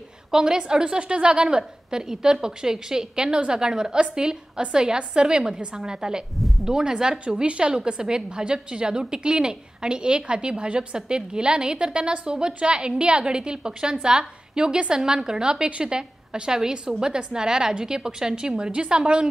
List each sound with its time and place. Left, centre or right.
0.3 s a woman's voice: centre